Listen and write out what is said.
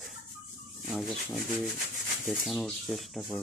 আজ আপনাদের দেখানোর চেষ্টা করব।